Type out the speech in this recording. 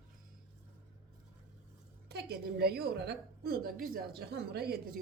Tek elimle yoğurarak bunu da güzelce hamura yediriyorum.